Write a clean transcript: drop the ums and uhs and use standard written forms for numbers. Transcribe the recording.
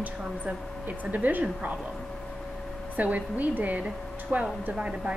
terms of it's a division problem. So if we did 12 divided by